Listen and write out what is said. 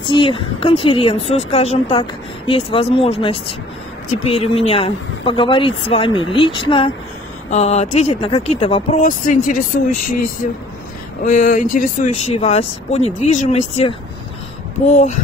Конференцию, скажем так, есть возможность теперь у меня поговорить с вами лично, ответить на какие-то вопросы, интересующие вас по недвижимости, по